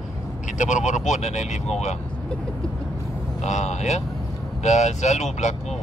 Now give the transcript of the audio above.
Kita berebut-rebut nak naik lift dengan orang. Ya. Dan selalu berlaku.